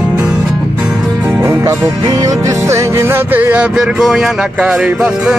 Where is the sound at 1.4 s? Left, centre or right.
Right.